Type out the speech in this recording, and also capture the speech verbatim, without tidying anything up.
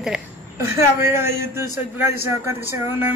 Hola amigos de YouTube, soy Brayo cero cuatro cero uno.